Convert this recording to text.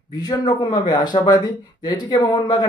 ভীষণ রকমভাবে আশাবাদী যে এটিকে মোহনবাগান।